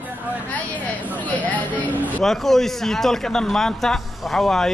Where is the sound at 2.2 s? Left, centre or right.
Centre.